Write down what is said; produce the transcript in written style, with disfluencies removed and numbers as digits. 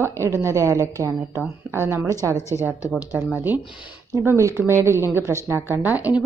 ഇടുന്നത് ഏലക്കയാണ് കേട്ടോ. അത് നമ്മൾ ചതച്ച് ചേർത്ത് കൊടുത്താൽ മതി. ഇനിയിപ്പോൾ മിൽക്ക് മെയ്ഡ് ഇല്ലെങ്കിൽ പ്രശ്നമാക്കണ്ട. ഇനിയിപ്പോൾ.